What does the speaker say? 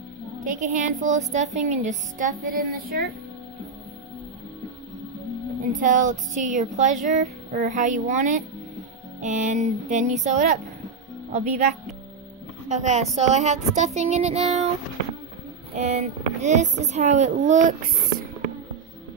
Take a handful of stuffing and just stuff it in the shirt until it's to your pleasure or how you want it, and then you sew it up. I'll be back. Okay, so I have the stuffing in it now, and this is how it looks.